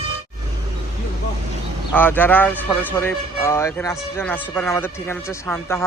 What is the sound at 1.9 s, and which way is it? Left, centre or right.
Speech, centre.